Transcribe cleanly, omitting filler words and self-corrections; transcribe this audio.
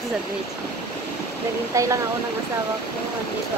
Sa beach. Naghintay lang ako ng asawa ko. Andito.